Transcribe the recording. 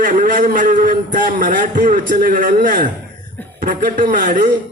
ಅನುವಾದ ಮಾಡಿರುವಂತಹ ಮರಾಠಿ ವಚನಗಳನ್ನ ಪ್ರಕಟ ಮಾಡಿ.